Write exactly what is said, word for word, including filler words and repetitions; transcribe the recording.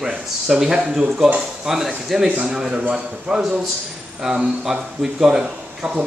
Grants. So we happen to have got, I'm an academic, I know how to write proposals. Um, I've, we've got a couple of